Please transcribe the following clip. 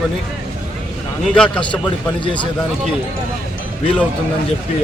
ఇంకా కష్టపడి పనిచేసేదానికి వీలవుతుందని చెప్పి.